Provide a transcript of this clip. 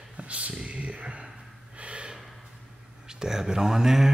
Let's see here. Just dab it on there.